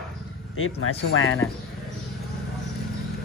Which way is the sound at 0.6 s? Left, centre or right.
Left.